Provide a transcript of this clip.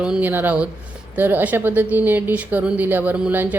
घेणार आहोत. तर अशा पद्धतीने डिश करून दिल्यावर मुलांच्या.